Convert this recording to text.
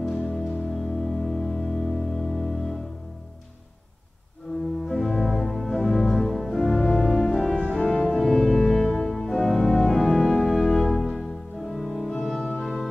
(no speech)